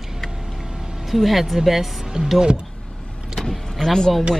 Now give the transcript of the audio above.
Who has the best door? And I'm gonna win.